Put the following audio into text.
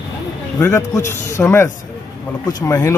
विगत कुछ समय से, मतलब कुछ महीनों।